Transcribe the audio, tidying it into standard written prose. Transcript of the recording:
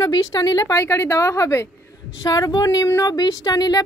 20টা নিলে পাইকারি দেওয়া হবে, সর্বনিম্ন 20টা নিলে।